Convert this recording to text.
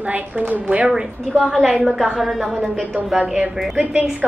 Like when you wear it. Hindi ko akalain magkakaroon ako ng ganitong bag ever. Good things.